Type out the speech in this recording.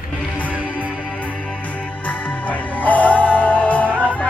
When all of